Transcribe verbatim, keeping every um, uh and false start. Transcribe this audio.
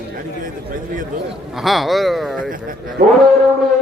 ఆహా, ఓ, మూడో రౌండ్.